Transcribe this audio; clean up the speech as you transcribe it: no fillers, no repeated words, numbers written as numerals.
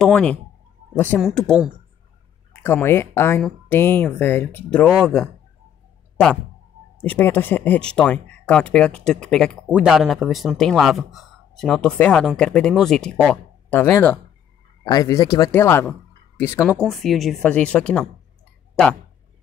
Vai ser muito bom. Calma aí. Ai, não tenho, velho. Que droga. Tá. Deixa eu pegar essa redstone. Calma, tem que pegar aqui. Cuidado, né? Pra ver se não tem lava. Senão eu tô ferrado, não quero perder meus itens. Ó, tá vendo, ó? Às vezes aqui vai ter lava. Por isso que eu não confio de fazer isso aqui, não. Tá.